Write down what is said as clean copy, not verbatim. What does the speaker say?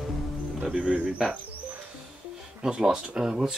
That'd be really, really bad. Not lost. What's